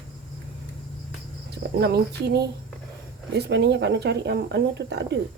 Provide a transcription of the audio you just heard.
Sebab 6 inci ni dia sebenarnya kalau nak cari yang anu tu tak ada.